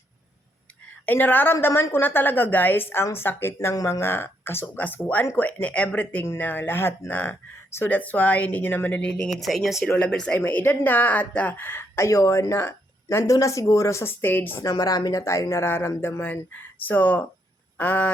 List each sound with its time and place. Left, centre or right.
1.0 s a woman's voice: left
9.0 s a woman's voice: centre
14.6 s a woman's voice: left